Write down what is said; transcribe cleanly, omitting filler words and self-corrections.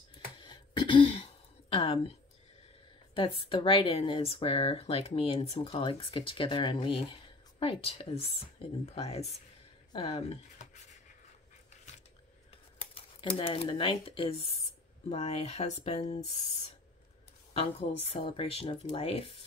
That's the WriteIn is where like me and some colleagues get together and we write, as it implies. And then the 9th is my husband's uncle's celebration of life.